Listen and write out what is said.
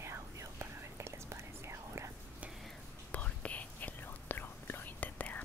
Audio para ver qué les parece ahora, porque el otro lo intenté.